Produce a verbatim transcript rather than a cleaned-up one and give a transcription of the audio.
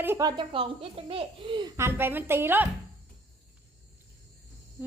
นี่ว่าเจ้าของพิษจังนี่หันไปมันตีรถ